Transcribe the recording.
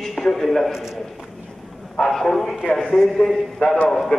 E la fine. A colui che ha sete darò.